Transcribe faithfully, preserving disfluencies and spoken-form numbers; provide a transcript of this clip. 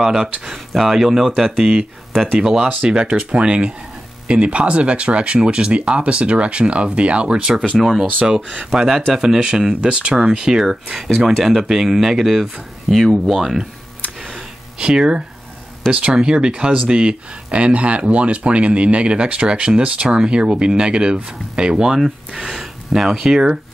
Product, uh, you'll note that the, that the velocity vector is pointing in the positive x direction, which is the opposite direction of the outward surface normal. So by that definition, this term here is going to end up being negative u one. Here, this term here, because the n hat one is pointing in the negative x direction, this term here will be negative a one. Now here,